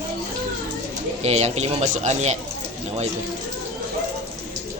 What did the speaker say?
Okey, yang kelima masuk niat. Nawaitu.